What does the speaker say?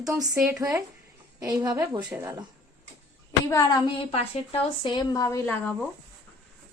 একদম সেট হয়ে এইভাবে বসে গেল। এইবার আমি এই পাশেরটাও সেমভাবেই লাগাবো।